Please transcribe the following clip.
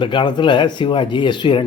இந்த காலத்தில் சிவாஜி, எஸ்வி.